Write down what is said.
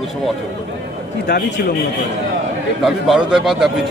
পৌরসভা অচল করে। কি দাবি ছিল মূলত? দাবি 12 দফা দাবি।